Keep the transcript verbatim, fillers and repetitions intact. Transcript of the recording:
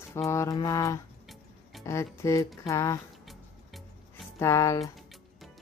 Platforma, etyka, stal.